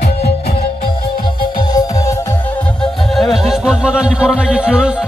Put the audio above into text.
Evet, hiç bozmadan bir korona geçiyoruz.